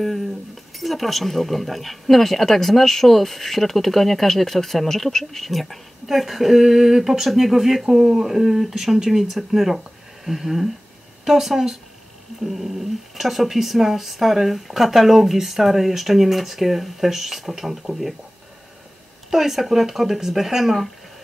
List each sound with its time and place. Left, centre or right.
0.7 s speech: centre
7.8 s speech: right
8.3 s speech: centre
19.3 s speech: centre